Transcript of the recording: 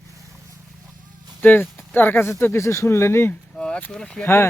তার কাছে তো কিছু শুনলেনি। হ্যাঁ।